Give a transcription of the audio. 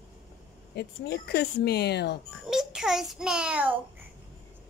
It's mucus milk. Mucus milk.